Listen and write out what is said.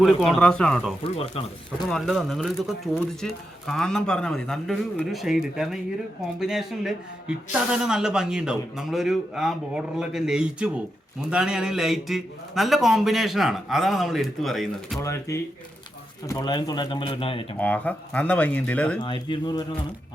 കൂടി കോൺട്രാസ്റ്റ് ആണ് കേട്ടോ. ഫുൾ വർക്കാണത്. അതൊക്കെ നല്ലതാണ്. നിങ്ങൾ ഇതൊക്കെ ചോദിച്ച് കാണണം പറഞ്ഞാൽ മതി. നല്ലൊരു ഷെയ്ഡ്. കാരണം ഈ ഒരു കോമ്പിനേഷനിൽ ഇട്ടാൽ തന്നെ നല്ല ഭംഗിയുണ്ടാവും. നമ്മളൊരു ആ ബോർഡറിലൊക്കെ ലയിച്ചു പോകും. മുന്താണിയാണെങ്കിൽ ലൈറ്റ്, നല്ല കോമ്പിനേഷനാണ്. അതാണ് നമ്മൾ എടുത്തു പറയുന്നത്. 900 950 വരുന്ന ഐറ്റം. ആഹാ, നല്ല ഭംഗിയുണ്ടല്ലേ അത്? 1200 വരുന്നതാണ്.